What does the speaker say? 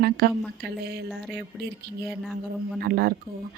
வணக்கம் மக்களே, எல்லோரும் எப்படி இருக்கீங்க? நாங்கள் ரொம்ப நல்லாயிருக்கோம்.